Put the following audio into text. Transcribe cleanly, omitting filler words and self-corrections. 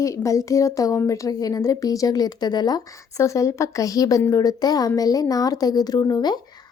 ಬಲ್ತಿರೋ ತೊಗೊಂಬಿಟ್ರೆ ಏನಂದರೆ ಬೀಜಗಳಿರ್ತದಲ್ಲ, ಸೊ ಸ್ವಲ್ಪ ಕಹಿ ಬಂದ್ಬಿಡುತ್ತೆ. ಆಮೇಲೆ ನಾರು ತೆಗೆದ್ರೂ.